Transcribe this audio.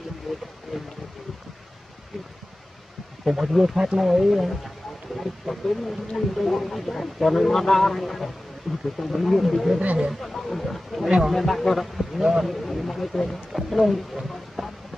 កុំឲ្យវាខាត់មកអី តនឹងមកដល់ ទៅទៅនេះ មានដាក់គាត់។